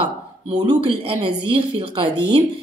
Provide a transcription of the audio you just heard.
ملوك الأمازيغ في القديم.